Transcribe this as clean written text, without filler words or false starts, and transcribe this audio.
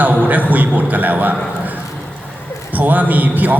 เราได้คุยบทกันแล้วอะ เพราะว่ามีพี่ออฟ